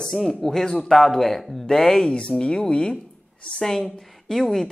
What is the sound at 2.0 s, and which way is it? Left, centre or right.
Speech, left.